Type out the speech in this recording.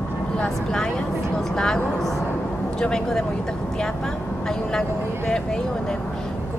Las playas, los lagos. Yo vengo de Moyuta, Jutiapa. Hay un lago muy bello en el